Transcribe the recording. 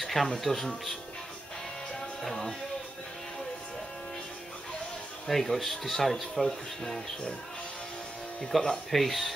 Camera doesn't. Hang on. There you go, it's decided to focus now, so you've got that piece.